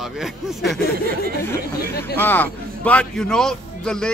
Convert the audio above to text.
Yes. But you know, the